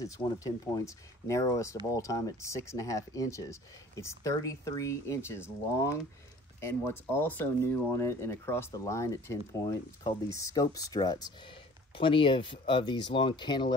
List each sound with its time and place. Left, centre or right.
0.0 s speech: centre